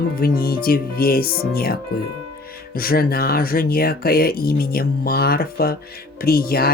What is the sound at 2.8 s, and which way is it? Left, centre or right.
Speech, left.